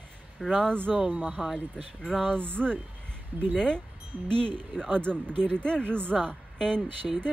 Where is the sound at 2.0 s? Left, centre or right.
Centre.